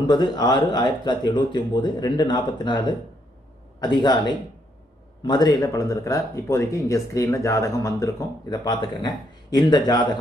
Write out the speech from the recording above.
9/6/1979 2:44 அதிகாலை மதுரையில் பிறந்திருக்கிறார். இப்போதைக்கு இங்கே ஸ்க்ரீனில் ஜாதகம் வந்திருக்கும், இதை பார்த்துக்கோங்க. இந்த ஜாதகம்.